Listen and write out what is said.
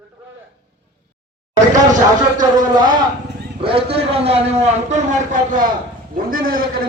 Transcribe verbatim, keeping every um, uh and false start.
ಸರ್ಕಾರ ಶಾಶ್ವತ ಇರೋದಿಲ್ಲ. ರೈತರಿಗೆ ಒಂದು ನೀವು ಅನುಕೂಲ ಮಾಡಿಕೊಟ್ರ ಮುಂದಿನ ಇದಕ್ಕೆ.